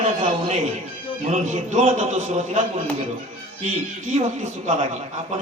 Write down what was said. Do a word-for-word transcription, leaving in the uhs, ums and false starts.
जाऊ नये म्हणून हे दोन तत्व सुरुवातीलाच बोलून गेलो की की भक्ती सुखा लागी आपण.